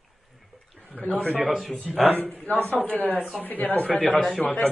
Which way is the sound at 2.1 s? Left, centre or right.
Left.